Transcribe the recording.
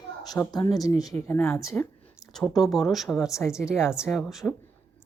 সব ধরনের জিনিস এখানে আছে, ছোট বড় সবার সাইজেরই আছে অবশ্য।